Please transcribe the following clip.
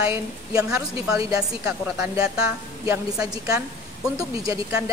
Yang harus divalidasi keakuratan data yang disajikan untuk dijadikan.